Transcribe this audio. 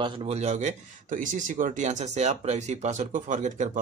Password भूल जाओगे तो इसी सिक्योरिटी आंसर से आप प्राइवेसी पासवर्ड को फॉरगेट कर पाओगे।